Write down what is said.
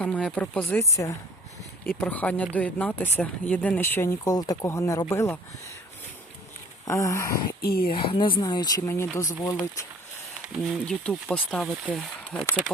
Моя пропозиція і прохання доєднатися. Єдине, що я ніколи такого не робила. І не знаю, чи мені дозволить YouTube поставити це.